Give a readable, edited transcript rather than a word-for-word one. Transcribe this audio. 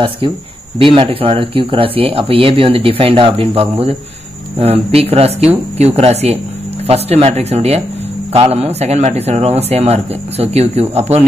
Q, B matrix order Q cross A. அப்போ AB வந்து டிஃபைன்டா அப்படின்னு பார்க்கும்போது P cross Q, Q cross A. First மேட்ரிக்ஸினுடைய காலமும் செகண்ட் மேட்ரிக்ஸினுடைய ரோவும் சேமாக இருக்குது. So Q Q. அப்போ.